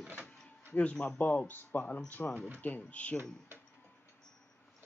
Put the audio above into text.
Here's my bald spot. I'm trying to damn show you.